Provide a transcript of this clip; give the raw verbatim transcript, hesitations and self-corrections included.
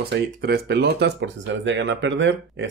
Ahí tres pelotas por si se les llegan a perder.